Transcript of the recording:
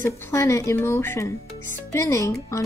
A planet in motion, spinning on